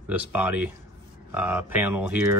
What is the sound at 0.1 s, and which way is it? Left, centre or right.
Speech, centre.